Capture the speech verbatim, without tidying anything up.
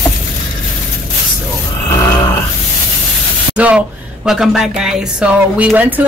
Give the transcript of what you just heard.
So, so welcome back, guys. So we went to